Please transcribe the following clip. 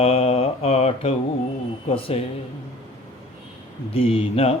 आठवू कसे. दीन.